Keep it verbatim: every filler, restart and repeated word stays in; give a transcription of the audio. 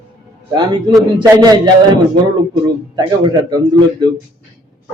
তা আমি কোনোদিন চাই নাই যে আল্লাহ আমার বড় লোক করুক, টাকা পয়সা ধন দৌলত দেউক।